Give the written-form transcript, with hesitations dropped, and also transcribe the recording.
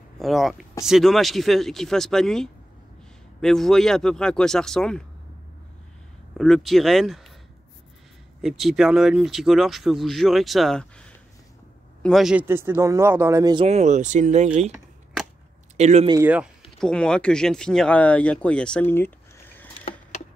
Alors, c'est dommage qu'il fasse pas nuit, mais vous voyez à peu près à quoi ça ressemble. Le petit renne et petit Père Noël multicolore, je peux vous jurer que ça... Moi, j'ai testé dans le noir, dans la maison, c'est une dinguerie. Et le meilleur, pour moi, que je viens de finir il y a quoi, il y a 5 minutes.